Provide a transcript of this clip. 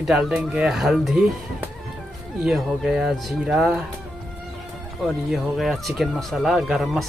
डाल देंगे हल्दी, ये हो गया जीरा और ये हो गया चिकन मसाला, गरम मसाला।